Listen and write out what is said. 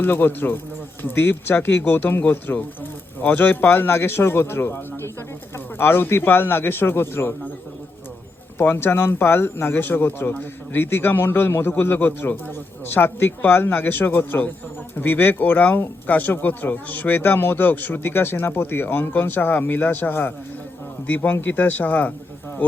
গোত্র, দীপ চাকি গৌতম গোত্র, অজয় পাল নাগেশ্বর গোত্র, আরতি পাল নাগেশ্বর গোত্র, পঞ্চানন পাল নাগেশ্বর গোত্র, ঋতিকা মণ্ডল মধুকুল্য গোত্র, সাত্বিক পাল নাগেশ্বর গোত্র, বিবেক ওরাও কাশ্যপ গোত্র, শ্বেতা মোদক, শ্রুতিকা সেনাপতি, অঙ্কন সাহা, মিলা সাহা, দীপঙ্কিতা সাহা।